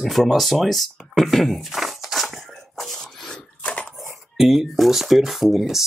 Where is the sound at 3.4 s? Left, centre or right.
Left.